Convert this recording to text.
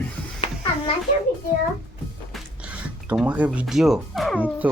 আমাকে ভিডিও। তোমাকে ভিডিও? এই তো।